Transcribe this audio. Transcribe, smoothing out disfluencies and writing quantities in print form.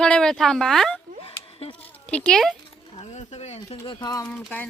थोडा वेळ थांबा हा? ठीक आहे. अगं, सगळ्यांसंग खावा म्हणून काय.